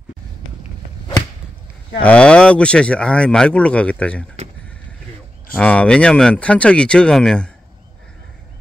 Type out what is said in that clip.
아, good shot. 아, 많이 굴러가겠다, 쟤는. 아, 왜냐면 탄착이 적으면.